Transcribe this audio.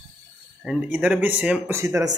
And इधर भी same उसी तरह से।